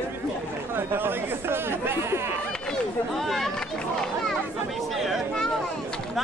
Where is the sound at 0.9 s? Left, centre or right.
Right.